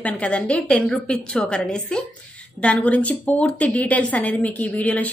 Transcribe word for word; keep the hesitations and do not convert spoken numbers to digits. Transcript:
చెప్పాను కదండి ten rupees choker అనేసి, దాని గురించి పూర్తి డీటెయిల్స్ అనేది మీకు ఈ వీడియోలో.